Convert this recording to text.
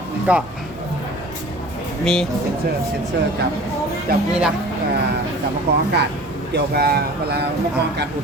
ก็มี เซ็นเซอร์จับ นี่นะ จับหม้อกรองอากาศ เกี่ยวกับเวลาหม้อกรองอากาศอุด